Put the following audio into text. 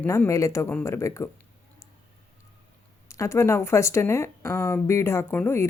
ಮೇಲೆ ತೊಗೊಂಬರ್ಬೇಕು. ಅಥವಾ ನಾವು ಫಸ್ಟೇ ಬೀಡ್ ಹಾಕ್ಕೊಂಡು ಈ.